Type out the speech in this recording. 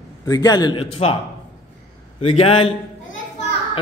رجال الإطفاء، رجال.